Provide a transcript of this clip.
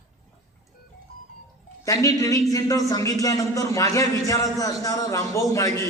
त्यांनी training centre सांगितल्यानंतर माझ्या विचाराचं असणारं रामभाऊ म्हाळगी.